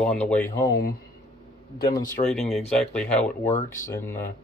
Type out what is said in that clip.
On the way home demonstrating exactly how it works and